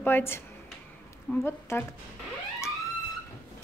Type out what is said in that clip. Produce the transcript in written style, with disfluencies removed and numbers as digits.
Вот так.